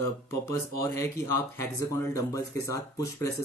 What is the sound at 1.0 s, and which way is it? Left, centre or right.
Speech, centre.